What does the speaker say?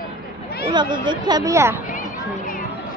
Ima ko gikha biya.